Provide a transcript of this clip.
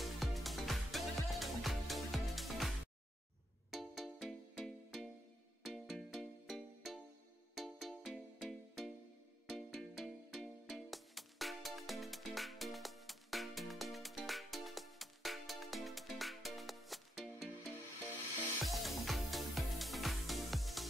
(no speech)